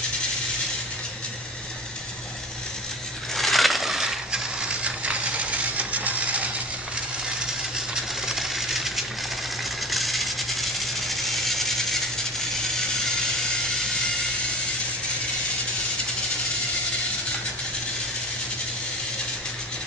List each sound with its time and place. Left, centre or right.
3.3 s crushing: centre; by 6.5 s right
7.9 s sewing machine: centre
9.8 s vehicle: centre